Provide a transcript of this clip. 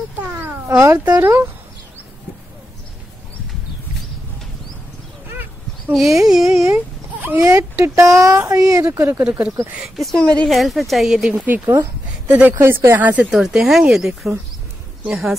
और तोड़ो। ये टूटा, ये रुको रुको रुको रुको, इसमें मेरी हेल्प चाहिए डिम्पी को। तो देखो इसको यहाँ से तोड़ते हैं, ये देखो यहाँ।